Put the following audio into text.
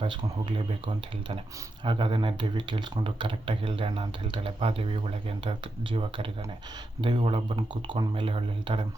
ನಿಭಾಯಿಸ್ಕೊಂಡು ಹೋಗಲೇಬೇಕು ಅಂತ ಹೇಳ್ತಾನೆ. ಆಗ ಅದನ್ನು ದೇವಿ ಕೇಳಿಸ್ಕೊಂಡು ಕರೆಕ್ಟಾಗಿ ಹೇಳಿದೆ ಅಣ್ಣ ಅಂತ ಹೇಳ್ತಾಳೆ. ಬಾ ದೇವಿ ಒಳಗೆ ಅಂತ ಜೀವ ಕರೀತಾನೆ. ದೇವಿ ಒಳಗೆ ಬಂದು ಕೂತ್ಕೊಂಡ ಮೇಲೆ ಅವಳು ಹೇಳ್ತಾಳೆ.